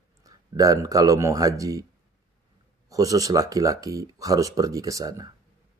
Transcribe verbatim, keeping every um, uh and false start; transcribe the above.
Dan kalau mau haji, khusus laki-laki harus pergi ke sana.